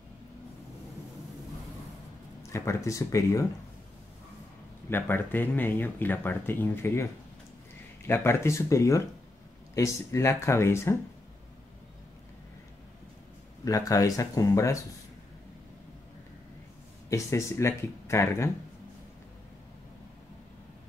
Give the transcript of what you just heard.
La parte superior, la parte del medio y la parte inferior. La parte superior es la cabeza con brazos. Esta es la que carga.